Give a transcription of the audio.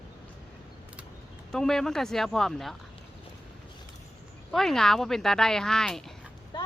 ตรงเมมันก็เสียพร้อมแล้ว โอ้ยหงาว่าเป็นตาได้ให้